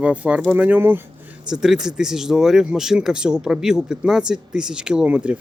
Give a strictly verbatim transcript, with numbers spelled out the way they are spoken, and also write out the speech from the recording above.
Фарба на ньому. Це тридцять тисяч доларів. Машинка всього пробігу п'ятнадцять тисяч кілометрів.